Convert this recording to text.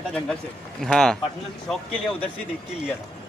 जंगल से। हाँ। पर्सनल शौक के लिए उधर से देख के लिया था।